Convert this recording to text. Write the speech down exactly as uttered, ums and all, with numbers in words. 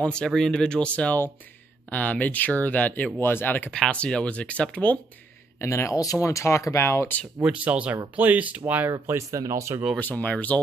Every individual cell, uh, made sure that it was at a capacity that was acceptable. And then I also want to talk about which cells I replaced, why I replaced them, and also go over some of my results.